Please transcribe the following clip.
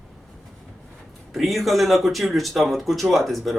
Приїхали на кочівлю чи там от кочувати збирали.